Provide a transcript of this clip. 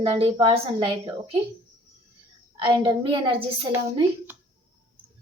ఉందండి ఈ పర్సన్ లైఫ్లో. Okay, and me energies ఎలా ఉన్నాయి?